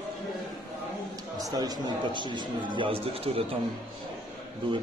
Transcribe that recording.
Staliśmy i patrzyliśmy w gwiazdy, które tam były.